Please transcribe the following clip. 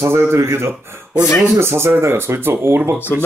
支えてるけど、俺ものすごい支えながらそいつをオールバック。